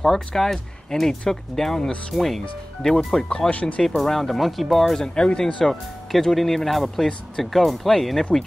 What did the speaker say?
Parks guys, and they took down the swings. They would put caution tape around the monkey bars and everything so kids wouldn't even have a place to go and play. And if we